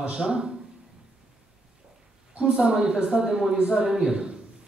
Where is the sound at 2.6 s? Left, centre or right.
Centre.